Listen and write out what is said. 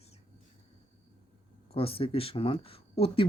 Cosec সমান অতি।